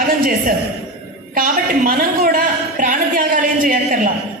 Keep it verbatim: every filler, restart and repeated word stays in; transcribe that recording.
త్యాగం చేశారు కాబట్టి మనం కూడా ప్రాణత్యాగాలు ఏం చేయక్కర్లా.